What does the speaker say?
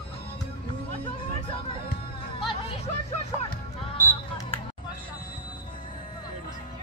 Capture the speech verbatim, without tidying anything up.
Short, short, short.